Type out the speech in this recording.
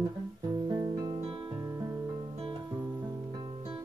(no speech)